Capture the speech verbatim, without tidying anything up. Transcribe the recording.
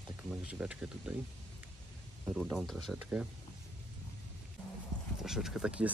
Taką ma grzyweczkę tutaj. Rudą troszeczkę. Troszeczkę taki jest.